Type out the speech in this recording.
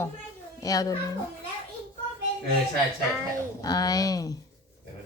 L ตัวนี้ เออใช่ใช่ใช่ I.